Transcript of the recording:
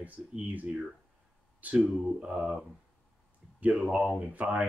Makes it easier to get along and find.